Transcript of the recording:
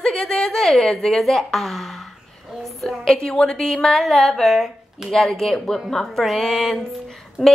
If you want to be my lover, you got to get with my friends.